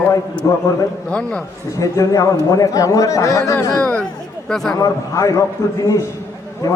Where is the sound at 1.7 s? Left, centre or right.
Left.